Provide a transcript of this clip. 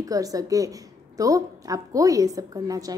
कर सके, तो आपको ये सब करना चाहिए।